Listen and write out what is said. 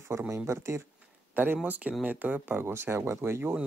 Forma de invertir. Daremos que el método de pago sea Gateway 1.